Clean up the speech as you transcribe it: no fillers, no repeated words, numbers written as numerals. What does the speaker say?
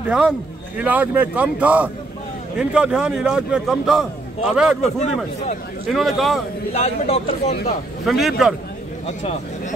ध्यान इलाज में कम था, इनका ध्यान इलाज में कम था, अवैध वसूली में। इन्होंने कहा इलाज में डॉक्टर कौन था? संदीप गर्ग। अच्छा।